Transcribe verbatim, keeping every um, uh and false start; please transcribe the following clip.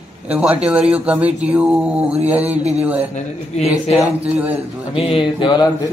Whatever you commit, you really deliver. नाही, नाही, we say- Great thanks to your आम्ही देवाला.